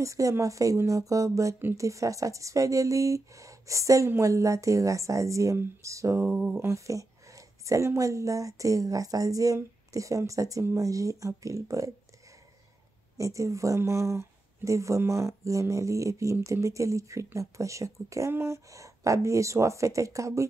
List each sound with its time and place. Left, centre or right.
0.0 s speech: right
6.2 s a sound: centre
6.6 s speech: right
13.2 s speech: right